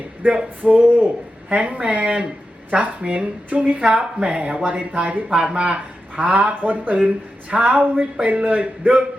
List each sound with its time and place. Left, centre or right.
0.2 s speech: right
1.5 s speech: right
3.8 s speech: right
5.4 s speech: right
7.5 s speech: right